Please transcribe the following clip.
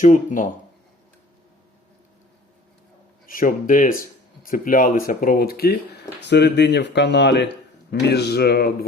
Чутно, щоб десь цеплялися проводки всередині в каналі між.